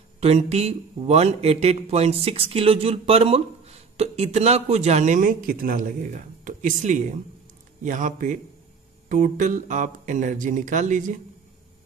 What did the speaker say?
2188.6 kilo joule पर मोल। तो इतना को जाने में कितना लगेगा, तो इसलिए यहाँ पे टोटल आप एनर्जी निकाल लीजिए।